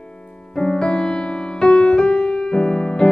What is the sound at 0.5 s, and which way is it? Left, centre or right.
Music, centre.